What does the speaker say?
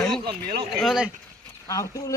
મેલો. આવતું.